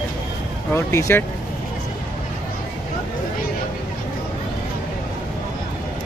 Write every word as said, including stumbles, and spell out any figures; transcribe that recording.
और T shirt?